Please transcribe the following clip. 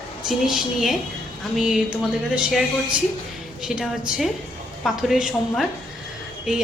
জিনিস নিয়ে আমি তোমাদের কাছে শেয়ার করছি, সেটা হচ্ছে পাথরের সম্ভার। এই।